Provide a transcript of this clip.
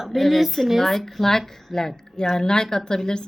Bilirsiniz. Evet, like, like, like. Yani like atabilirsiniz.